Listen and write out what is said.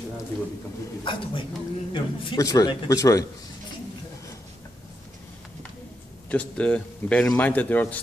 Out the way. Which way? Which way? Just bear in mind that there are